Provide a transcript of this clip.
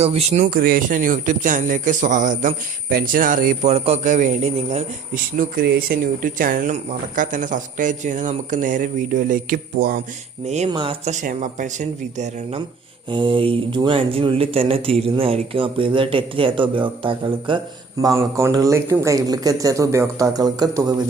Vishnu creation YouTube ചാനലിലേക്ക് സ്വാഗതം. Pension അറിയിപ്പുകൾക്കൊക്കെ വേണ്ടി നിങ്ങൾ വിഷ്ണു creation YouTube channel മറക്കാതെ തന്നെ സബ്സ്ക്രൈബ് ചെയ്യണം. നമുക്ക് നേരെ വീഡിയോയിലേക്ക് പോവാം. മെയ് മാസ ക്ഷേമ പെൻഷൻ വിതരണം ജൂൺ 5-നുള്ളിൽ തന്നെ തീരുന്നതായിരിക്കും. അപ്പോൾ ഇതുമായിട്ട് എത്തിച്ചേർത്ത ഉപയോക്താക്കൾക്ക് ബാങ്ക് അക്കൗണ്ടുകളിലേക്കും കൈകളിലേക്ക് എത്തിച്ചേർത്ത ഉപയോക്താക്കൾക്ക് തുക.